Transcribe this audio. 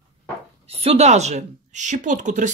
Сюда же щепотку